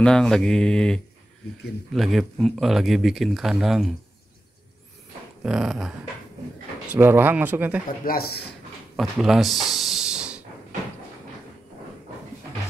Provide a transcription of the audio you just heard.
Kandang lagi bikin kandang. Nah, sebelah rohang masuknya teh? 14. 14.